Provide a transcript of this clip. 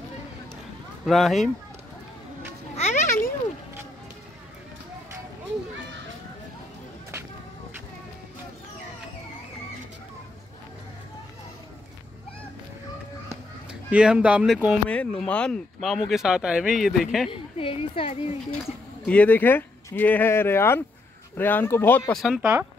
राहीम, ये हम दामने को में नुमान मामू के साथ आए हुए हैं। ये देखें, तेरी सारी वीडियो। ये देखें, ये है रेयान। रेयान को बहुत पसंद था।